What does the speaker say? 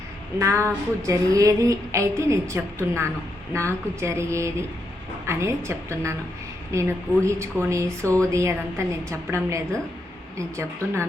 నాకు జరిగేది అయితే నేను చెప్తున్నాను, నాకు జరిగేది అనేది చెప్తున్నాను. నేను ఊహించుకొని సోది అదంతా నేను చెప్పడం లేదు, నేను చెప్తున్నాను.